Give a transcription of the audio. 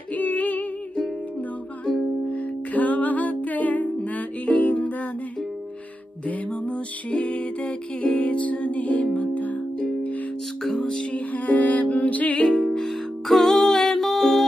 いのは変わってないんだね。でも無視できずにまた少し返事声も。